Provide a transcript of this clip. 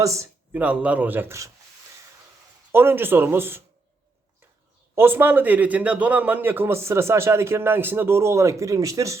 Yunanlılar olacaktır. 10. sorumuz. Osmanlı Devleti'nde donanmanın yakılması sırası aşağıdakilerin hangisinde doğru olarak verilmiştir?